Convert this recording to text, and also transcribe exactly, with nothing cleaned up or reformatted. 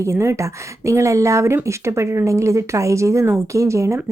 കേട്ടോ. നിങ്ങളെല്ലാവരും ഇഷ്ടപ്പെട്ടിട്ടുണ്ടെങ്കിൽ ഇത് ട്രൈ ചെയ്ത് നോക്കുകയും ചെയ്യണം.